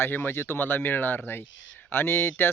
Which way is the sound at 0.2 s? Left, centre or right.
Left.